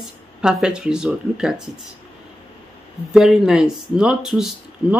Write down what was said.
Perfect result. Look at it. Very nice. Not too.